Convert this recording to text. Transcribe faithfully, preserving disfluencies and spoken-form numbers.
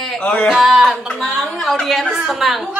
Oh, iya. Bukan, tenang, audiens tenang.